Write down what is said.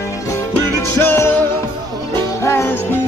Well, it sure has been.